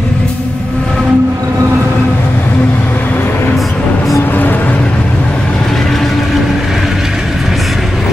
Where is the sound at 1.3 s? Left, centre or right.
Right.